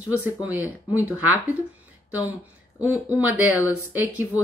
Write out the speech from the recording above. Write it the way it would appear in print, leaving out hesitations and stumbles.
De você comer muito rápido. Então, uma delas é que